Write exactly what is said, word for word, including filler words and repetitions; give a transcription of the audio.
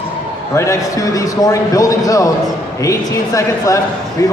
Right next to the scoring building zones. eighteen seconds left. We've